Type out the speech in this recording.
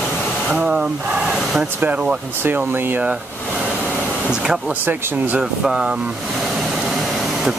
That's about all I can see on the... There's a couple of sections of the